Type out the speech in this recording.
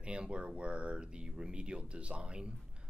Ambler were the remedial design.